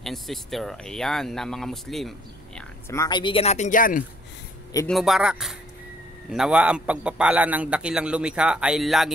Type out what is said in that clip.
And sister. Ayan, na mga Muslim. Ayan. Sa mga kaibigan natin dyan, Eid Mubarak. Nawa ang pagpapala ng dakilang lumikha ay lagi.